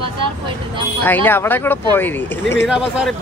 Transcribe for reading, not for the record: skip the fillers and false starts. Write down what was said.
അതിന്റെ അവിടെ കൂടെ പോയി. ഇനി മീനാ ബസാറിൽ.